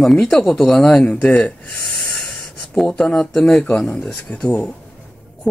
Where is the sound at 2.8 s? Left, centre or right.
Centre.